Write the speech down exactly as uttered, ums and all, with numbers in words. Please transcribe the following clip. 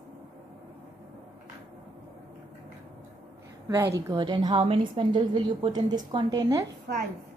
Very good. And how many spindles will you put in this container? Five.